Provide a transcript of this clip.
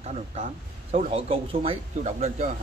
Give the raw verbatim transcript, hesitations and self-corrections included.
Tám tám. Số điện thoại cô số mấy chú đọc lên cho.